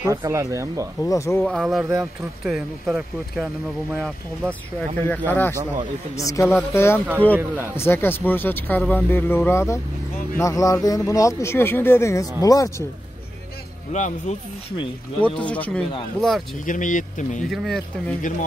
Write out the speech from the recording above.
Orqalarda ham bor. Xullas, u ag'larda ham turibdi, endi u tarafga o'tgan nima bo'lmayapti. Xullas, shu akaga qarashlar. Skalatda ham ko'p, zakaz bo'yicha chiqarib ham berilaveradi. Narxlarda endi buni 65 ming dedingiz. Bularchi? Bularimiz 33 ming. 33 ming. Bularchi? 27 ming. 27 ming.